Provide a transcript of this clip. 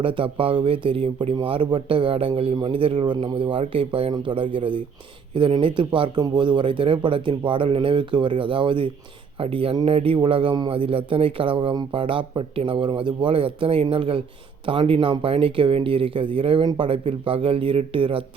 தப்பாகவே தெரியும். இப்படி மாறுபட்ட வேடங்களில் மனிதர்களுடன் நமது வாழ்க்கை பயணம் தொடர்கிறது. இதை நினைத்து பார்க்கும்போது ஒரு திரைப்படத்தின் பாடல் நினைவுக்கு வருகிறது. அதாவது அடி என்னடி உலகம் அதில் எத்தனை கலகம் படாப்பட் என வரும். அதுபோல எத்தனை இன்னல்கள் தாண்டி நாம் பயணிக்க வேண்டியிருக்கிறது. இறைவன் படைப்பில் பகல், இருட்டு, இரத்த.